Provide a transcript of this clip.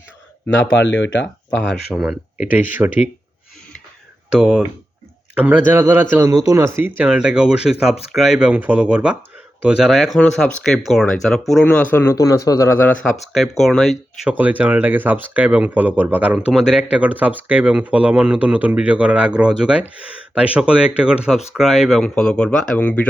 না পারলে ওইটা পাহাড় সমান, এটাই সঠিক। তো আমরা যারা যারা চ্যানেল নতুন আছি, চ্যানেলটাকে অবশ্যই সাবস্ক্রাইব এবং ফলো করবা। তো যারা এখনও সাবস্ক্রাইব করো নাই, যারা পুরনো আছো, নতুন আছো, যারা যারা সাবস্ক্রাইব করো নাই, সকলে চ্যানেলটাকে সাবস্ক্রাইব এবং ফলো করবা, কারণ তোমাদের একটা করে সাবস্ক্রাইব এবং ফলো আমার নতুন নতুন ভিডিও করার আগ্রহ যোগায়। তাই সকলে একটা করে সাবস্ক্রাইব এবং ফলো করবা এবং ভিডিও।